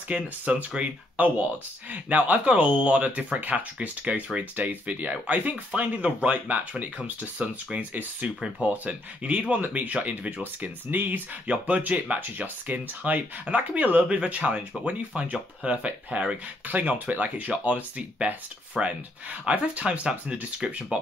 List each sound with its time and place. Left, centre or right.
0.1 s speech: right
10.6 s speech: right
11.4 s speech: right
18.8 s speech: centre
19.4 s speech: right